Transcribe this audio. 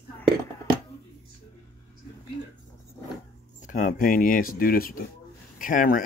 It's kind of a pain in the ass to do this with the camera